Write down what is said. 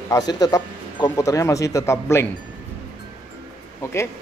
Hasil tetap komputernya masih tetap blank. Oke.